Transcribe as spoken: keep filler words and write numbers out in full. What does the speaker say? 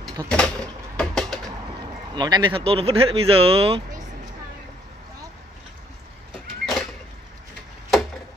Nó nhanh lên thằng Tôn nó vứt hết bây giờ.